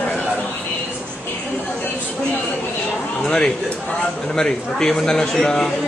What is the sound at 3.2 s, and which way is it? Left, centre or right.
A man's voice, centre.